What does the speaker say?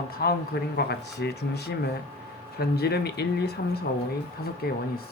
다음 그림과 같이 중심에 반지름이 1, 2, 3, 4, 5의 5개의 원이 있습니다.